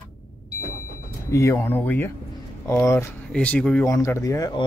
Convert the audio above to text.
ये ऑन हो गई है और एसी को भी ऑन कर दिया है। और